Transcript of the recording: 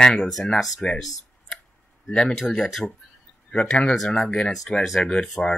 Rectangles and not squares. Let me tell you that rectangles are not good and squares are good for